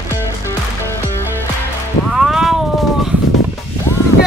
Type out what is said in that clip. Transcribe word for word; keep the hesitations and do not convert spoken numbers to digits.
Wow.